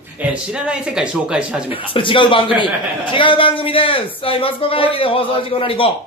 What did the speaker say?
知らない世界紹介し始めた。それ違う番組。違う番組です。はい、マツコ会議で放送事故何こ。